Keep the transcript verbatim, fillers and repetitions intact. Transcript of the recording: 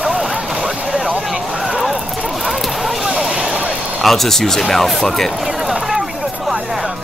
I'll just use it now, fuck it.